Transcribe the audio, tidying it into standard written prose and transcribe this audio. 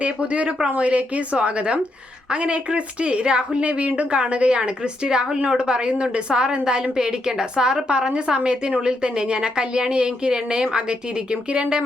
പുതിയൊരു പ്രൊമോയിലേക്ക് സ്വാഗതം. അങ്ങനെ ക്രിസ്റ്റി രാഹുലിനെ വീണ്ടും കാണുകയാണ്. ക്രിസ്റ്റി രാഹുലിനോട് പറയുന്നുണ്ട്, സാർ എന്തായാലും പേടിക്കണ്ട, സാറ് പറഞ്ഞ സമയത്തിനുള്ളിൽ തന്നെ ഞാൻ ആ കല്യാണിയെയും കിരണിനെയും അകറ്റിയിരിക്കും. കിരണിന്റെ